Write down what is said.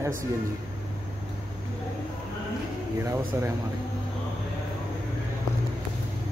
है CNG। ये रावत सर है हमारे।